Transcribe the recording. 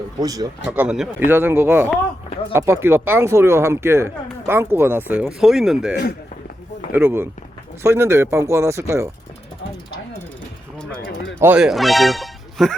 보이시죠? 잠깐만요. 이 자전거가 앞바퀴가 빵 소리와 함께 빵꾸가 났어요. 서 있는데, 여러분, 서 있는데 왜 빵꾸가 났을까요? 아, 예, 안녕하세요.